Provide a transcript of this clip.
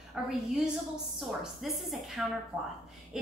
A reusable source. This is a countercloth.